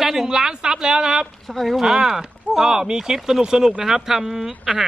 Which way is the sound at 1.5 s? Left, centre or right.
Centre.